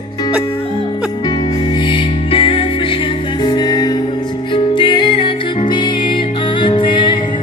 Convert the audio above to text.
Never have I felt that I could be all that.